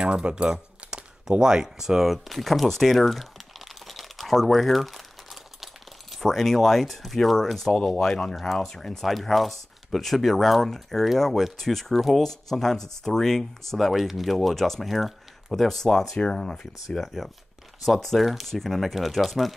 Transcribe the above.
Camera, but the light. So it comes with standard hardware here for any light. If you ever installed a light on your house or inside your house, but it should be a round area with two screw holes. Sometimes it's three, so that way you can get a little adjustment here. But they have slots here. I don't know if you can see that yet. Slots there, so you can make an adjustment.